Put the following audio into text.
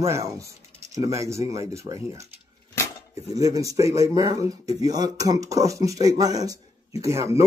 Rounds in a magazine like this right here. If you live in a state like Maryland, if you come across them state lines, you can have no